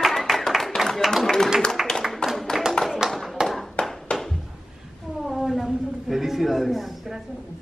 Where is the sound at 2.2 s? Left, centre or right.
Centre.